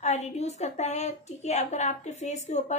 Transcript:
Reduce करता है, ठीक है। अगर आपके फेस के ऊपर